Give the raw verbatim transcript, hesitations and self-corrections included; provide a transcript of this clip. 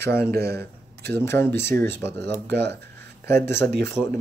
Trying to, because I'm trying to be serious about this. I've got had this idea floating.